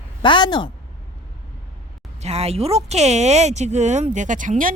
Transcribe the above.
10,000원. 자, 요렇게 지금 내가 작년에.